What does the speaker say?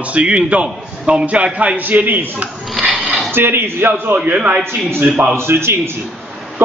持运动。那我们就来看一些例子，这些例子叫做原来静止，保持静止。